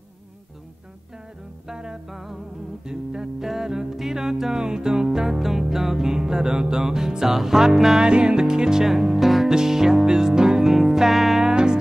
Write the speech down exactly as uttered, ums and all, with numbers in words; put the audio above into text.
It's a hot night in the kitchen. The chef is moving fast.